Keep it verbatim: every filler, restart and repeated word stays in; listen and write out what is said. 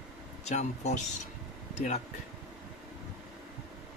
Jump Force Deluxe.